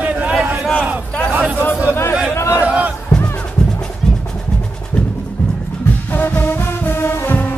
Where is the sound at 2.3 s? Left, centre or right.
Left.